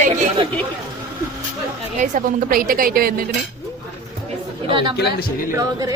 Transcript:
Guys, അപ്പൊ നമുക്ക് plate ഒക്കെ ആയിട്ട് വന്നിട്ടുണ്ട്. ഇതാണ് നമ്മളെ ബ്ലോഗർ.